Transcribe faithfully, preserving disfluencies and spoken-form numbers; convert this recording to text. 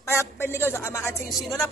Banikezwa ama-attention.